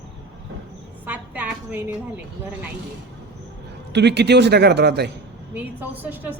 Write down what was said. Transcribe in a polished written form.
7 ते 8 महिने झाले घर नाहीये. तुम्ही किती वर्ष त्या घरात राहताय? मी 64.